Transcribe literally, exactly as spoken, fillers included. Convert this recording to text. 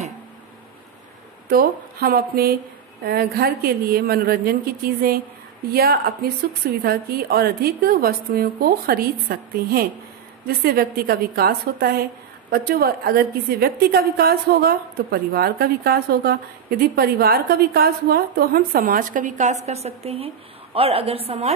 है। तो हम अपने घर के लिए मनोरंजन की चीज़ें या अपनी सुख सुविधा की और अधिक वस्तुओं को खरीद सकते हैं, जिससे व्यक्ति का विकास होता है। बच्चों, अगर किसी व्यक्ति का विकास होगा तो परिवार का विकास होगा। यदि परिवार का विकास हुआ तो हम समाज का विकास कर सकते हैं, और अगर समाज।